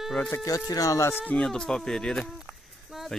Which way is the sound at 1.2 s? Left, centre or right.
Left.